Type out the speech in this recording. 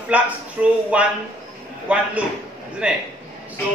Flux through one loop, isn't it? So